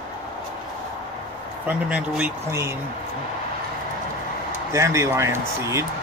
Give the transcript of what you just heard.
Fundamentally clean dandelion seed.